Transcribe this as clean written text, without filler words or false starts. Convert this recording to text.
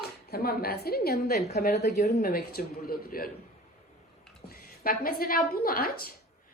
Tamam, ben senin yanındayım. Kamerada görünmemek için burada duruyorum. Bak mesela bunu aç.